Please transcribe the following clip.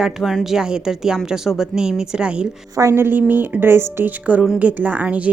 आठवण जी आहे तर ती आमच्यासोबत नेहमीच राहील. फायनली मी ड्रेस स्टिच करून घेतला आणि जे